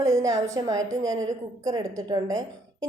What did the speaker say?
ഇതിനാവശ്യമായിട്ട് ഞാനൊരു കുക്കർ എടുത്തിട്ടുണ്ട്.